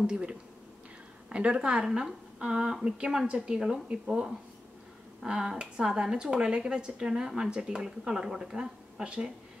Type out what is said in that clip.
വരും. അതിന്റെ ഒരു കാരണം, മിക്ക മൺചട്ടികളും ഇപ്പോൾ സാധാരണ ചൂളയിലേക്ക് വെച്ചിട്ടാണ് മൺചട്ടികൾക്ക് കളർ കൊടുക്കുക. പക്ഷേ